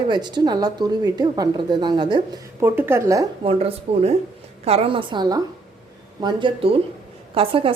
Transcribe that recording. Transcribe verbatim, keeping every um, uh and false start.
வச்சுட்டு நல்லா துருவிட்டு பண்ணுறது தாங்க அது. பொட்டுக்கடலை ஒன்றரை ஸ்பூனு, கரம் மசாலா, மஞ்சத்தூள், கசகசா.